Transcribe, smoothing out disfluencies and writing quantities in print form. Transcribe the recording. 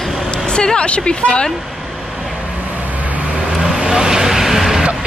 So that should be fun. Got